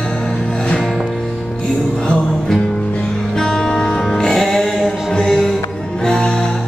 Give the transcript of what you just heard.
You home every night.